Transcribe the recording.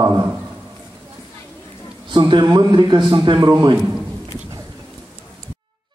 Suntem mândri că suntem români.